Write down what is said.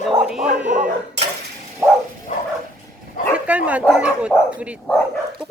너울이 색깔만 틀리고 둘이.